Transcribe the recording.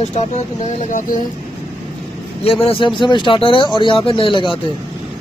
Starter है तो नए लगाते हैं, ये मेरा same same starter है और यहाँ पे नए लगाते हैं।